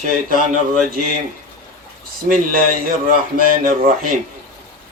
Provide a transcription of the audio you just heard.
Şeytanirracim. Bismillahirrahmanirrahim.